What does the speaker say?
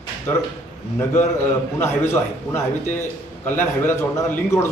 तर नगर पुणा हायवे जो आहे, पुणा हायवे ते कल्याण हायवेला जोडणारा लिंक रोड.